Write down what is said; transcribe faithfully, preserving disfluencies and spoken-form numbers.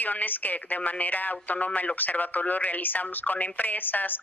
Que de manera autónoma el observatorio realizamos con empresas.